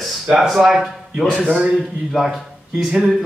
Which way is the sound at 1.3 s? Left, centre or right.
Right.